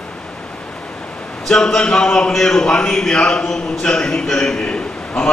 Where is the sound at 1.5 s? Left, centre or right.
Centre.